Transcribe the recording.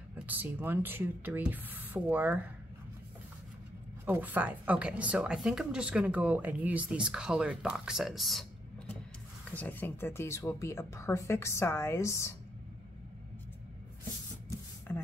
Let's see, 1, 2, 3, 4. Oh, 5. Okay, so I think I'm just gonna go and use these colored boxes because I think that these will be a perfect size. And I